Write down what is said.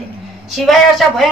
शिवाय अशा भयंकर.